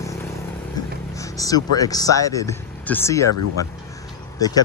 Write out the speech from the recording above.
Super excited to see everyone. They kept